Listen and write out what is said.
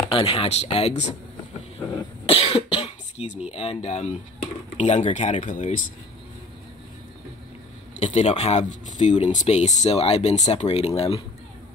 Unhatched eggs. Excuse me, and younger caterpillars if they don't have food and space, so I've been separating them.